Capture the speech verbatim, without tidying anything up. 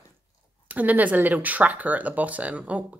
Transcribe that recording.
And then there's a little tracker at the bottom. Oh,